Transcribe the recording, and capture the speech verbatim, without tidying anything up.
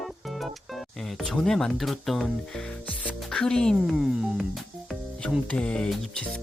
예, 전에 만들었던 스크린 형태의 입체.